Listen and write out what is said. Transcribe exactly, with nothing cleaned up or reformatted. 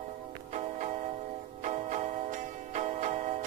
(no speech)